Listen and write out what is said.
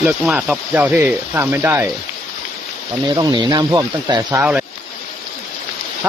ลึกมากครับเจ้าที่ข้ามไม่ได้ ตอนนี้ต้องหนีน้ำท่วมตั้งแต่เช้าเลย